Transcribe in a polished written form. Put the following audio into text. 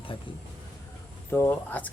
থাকি। তো আজকে।